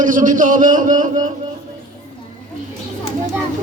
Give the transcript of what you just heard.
কিছু দিতে হবে।